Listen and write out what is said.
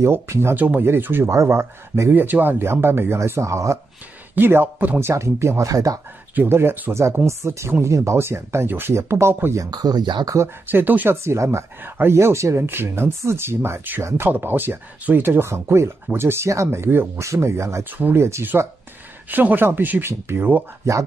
游，平常周末也得出去玩一玩，每个月就按200美元来算好了。医疗不同家庭变化太大，有的人所在公司提供一定的保险，但有时也不包括眼科和牙科，这些都需要自己来买。而也有些人只能自己买全套的保险，所以这就很贵了。我就先按每个月50美元来粗略计算。生活上必需品，比如牙。